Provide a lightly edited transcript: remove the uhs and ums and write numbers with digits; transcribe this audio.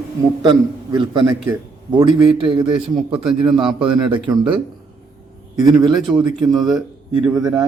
മുട്ടൻ വിൽപ്പനയ്ക്ക്. Body weight ഏകദേശം 35-ന് 40-ന് ഇടയ്ക്കുണ്ട്. ഇതിന് വില ചോദിക്കുന്നത് 20,000.